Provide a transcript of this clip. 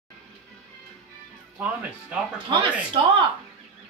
Thomas, stop recording. Thomas, stop!